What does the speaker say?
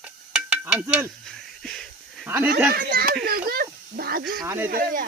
आण चल, आण याच्यात. आण याच्यात.